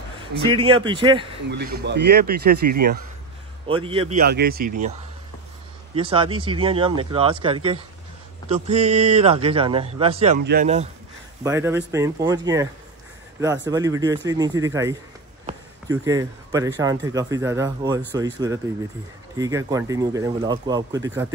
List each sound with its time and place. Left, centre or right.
0.7 s speech: centre
1.5 s speech: right
3.6 s speech: centre
5.9 s speech: centre
11.4 s speech: centre